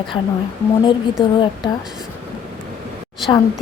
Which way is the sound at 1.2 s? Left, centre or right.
Centre.